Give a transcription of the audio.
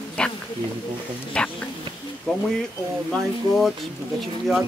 Komwi oh Maing Koht, me ketin wiahda.